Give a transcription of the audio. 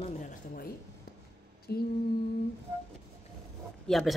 Mira, las tengo ahí. Y a pesar